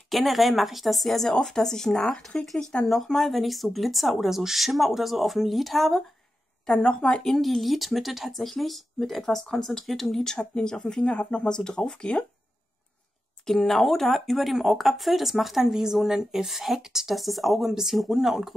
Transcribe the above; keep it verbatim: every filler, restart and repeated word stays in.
Generell mache ich das sehr, sehr oft, dass ich nachträglich dann nochmal, wenn ich so Glitzer oder so Schimmer oder so auf dem Lid habe, dann nochmal in die Lidmitte tatsächlich mit etwas konzentriertem Lidschatten, den ich auf dem Finger habe, nochmal so drauf gehe. Genau da über dem Augapfel. Das macht dann wie so einen Effekt, dass das Auge ein bisschen runder und größer